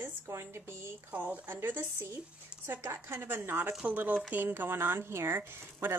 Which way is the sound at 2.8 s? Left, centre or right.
Right.